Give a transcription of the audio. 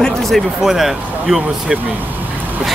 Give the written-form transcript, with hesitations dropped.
I meant to say before that, you almost hit me.